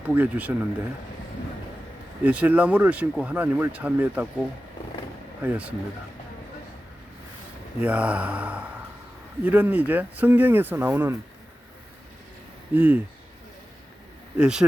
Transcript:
축복해 주셨는데 에실나무를 심고 하나님을 찬미했다고 하였습니다. 이야, 이런 이제 성경에서 나오는 이 에실.